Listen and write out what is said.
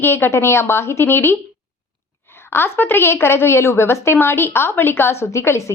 ಘಟನೆಯ ಮಾಹಿತಿ ನೀಡಿ ಆಸ್ಪತ್ರೆಗೆ ಕರೆದೊಯ್ಯಲು ವ್ಯವಸ್ಥೆ ಮಾಡಿ ಆ ಬಳಿಕ ಸುದ್ದಿ ಕಳಿಸಿ.